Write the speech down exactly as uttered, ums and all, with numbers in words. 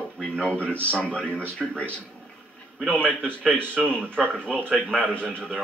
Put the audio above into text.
We know that it's somebody in the street racing world. We don't make this case soon, the truckers will take matters into their